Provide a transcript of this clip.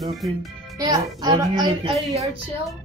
Looking? Yeah, What are you looking? At a yard sale.